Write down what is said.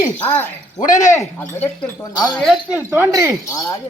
உடனே அவ்விடத்தில் தோன்றி.